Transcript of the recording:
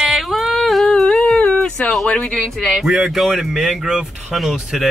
Woo! So what are we doing today? We are going to Mangrove Tunnels today.